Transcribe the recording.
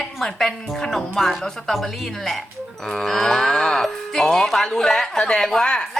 เหมือนเป็นขนมหวานรสสตรอเบอรี่นั่นแหละ อ๋อ จริงๆ อ๋อปารู้แล้วแสดงว่า